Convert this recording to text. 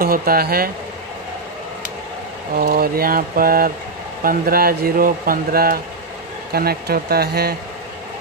होता है और यहाँ पर 15 0 15 कनेक्ट होता है।